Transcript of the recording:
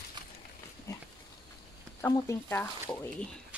Yeah. Kamuting kahoy.